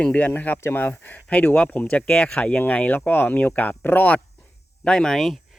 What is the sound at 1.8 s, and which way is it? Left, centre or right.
Speech, centre.